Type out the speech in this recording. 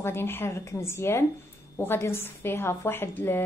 غادي نحرك مزيان وغادي نصفيها في واحد.